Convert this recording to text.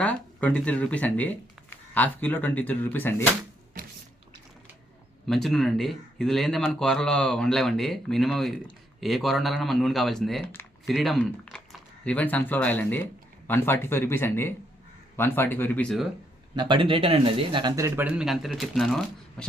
23 rupees అండి. Half kilo 23 rupees అండి. మంచి నూనె అండి. ఇది లేనిదే మన కూరలో వండలేమండి. మినిమం ఏ కూర వండాలన్నా మన నూనె కావాల్సిందే. Freedom refine sunflower oil అండి, 145 రూపీస్ అండి. 145 రూపీస్ నాకు పడిన రేట్ అండి అది. నాకు అంత రేట్ పడింది, మీకు అంత రేట్ చెప్తున్నాను.